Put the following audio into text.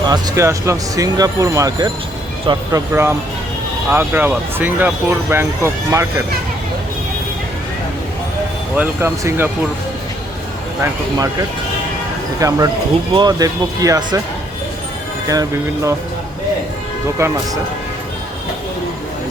আজকে আসলাম Singapore market, Chattogram Agrabad Singapore Bangkok market. Welcome Singapore Bangkok market. এখানে আমরা ঢুকবো, দেখবো কি আছে। এখানে বিভিন্ন দোকান আছে।